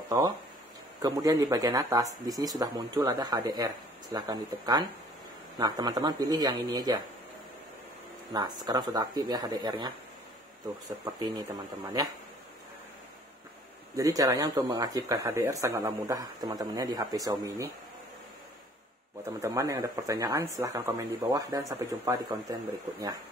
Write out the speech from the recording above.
Foto. Kemudian di bagian atas, di sini sudah muncul ada HDR. Silahkan ditekan. Nah, teman-teman pilih yang ini aja. Nah, sekarang sudah aktif ya HDR-nya. Tuh, seperti ini teman-teman ya. Jadi caranya untuk mengaktifkan HDR sangatlah mudah teman-temannya di HP Xiaomi ini. Buat teman-teman yang ada pertanyaan, silahkan komen di bawah dan sampai jumpa di konten berikutnya.